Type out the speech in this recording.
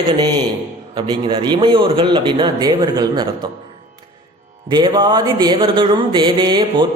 அப்படிங்கிறார். இமையோர்கள் அப்படின்னா தேவர்கள்னு அர்த்தம். தேவாதி தேவர்தழும் தேவே.